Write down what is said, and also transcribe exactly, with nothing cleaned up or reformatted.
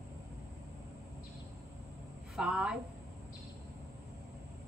Five.